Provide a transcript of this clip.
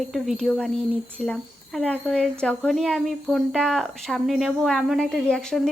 একটু ভিডিও বানিয়ে নিচ্ছিলাম। আর দেখো, যখনই আমি ফোনটা সামনে নেব এমন একটা রিয়াকশান।